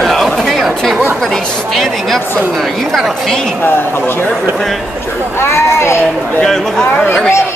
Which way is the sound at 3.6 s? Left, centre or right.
Left.